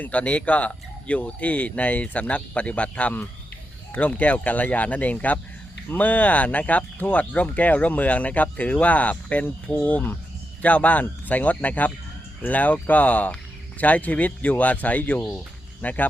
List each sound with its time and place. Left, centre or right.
0.0 s speech: left